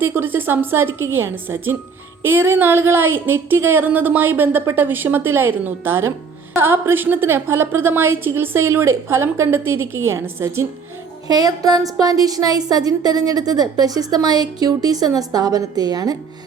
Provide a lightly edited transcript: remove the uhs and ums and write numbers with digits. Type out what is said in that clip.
കുറിച്ച് സംസാരിക്കുകയാണ് സജിൻ. ഏറെ നാളുകളായി നെറ്റി കയറുന്നതുമായി ബന്ധപ്പെട്ട വിഷമത്തിലായിരുന്നു താരം. ആ പ്രശ്നത്തിന് ഫലപ്രദമായ ചികിത്സയിലൂടെ ഫലം കണ്ടെത്തിയിരിക്കുകയാണ് സജിൻ. ഹെയർ ട്രാൻസ്പ്ലാന്റേഷനായി സജിൻ തെരഞ്ഞെടുത്തത് പ്രശസ്തമായ ക്യൂട്ടീസ് എന്ന സ്ഥാപനത്തെയാണ്.